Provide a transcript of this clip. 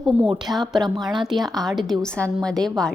खूप मोठ्या प्रमाणात या 8 दिवसांमध्ये.